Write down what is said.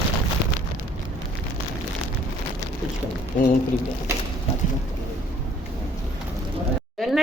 பிடிச்சிக்கோங்க. உங்களுக்கு பிடிக்கும். என்ன?